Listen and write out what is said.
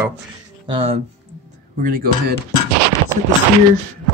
We're going to go ahead, set this here.